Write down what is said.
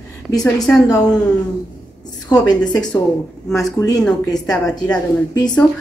Visualizando a un joven de sexo masculino que estaba tirado en el piso.